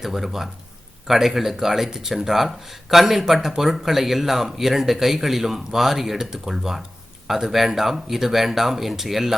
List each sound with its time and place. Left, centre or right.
0.0 s speech: centre